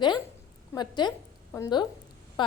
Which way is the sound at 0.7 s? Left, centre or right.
Centre.